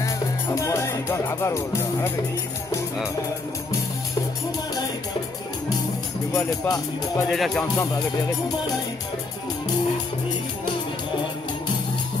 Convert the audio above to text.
On danse Afar ou arabe. Ah. Tu vois les pas déjà c'est ensemble avec les rythmes.